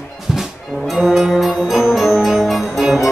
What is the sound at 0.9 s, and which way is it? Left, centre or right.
Music, centre.